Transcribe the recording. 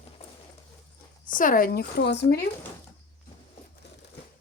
Середніх розмірів.